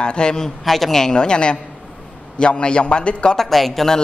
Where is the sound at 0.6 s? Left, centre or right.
Centre.